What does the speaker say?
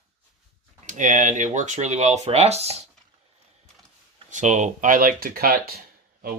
and it works really well for us. So I like to cut a